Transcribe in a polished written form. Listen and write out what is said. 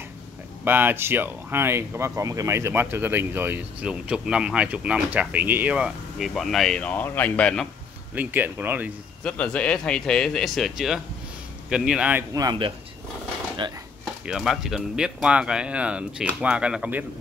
3,2 triệu các bác có một cái máy rửa bát cho gia đình rồi, sử dụng chục năm, 20 năm chả phải nghĩ các bác ạ. Vì bọn này nó lành bền lắm, linh kiện của nó thì rất là dễ thay thế, dễ sửa chữa, gần như là ai cũng làm được. Đấy. Thì các bác chỉ cần biết qua cái, chỉ qua cái là các biết.